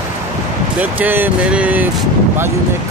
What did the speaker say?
देखिए मेरे बाजू में।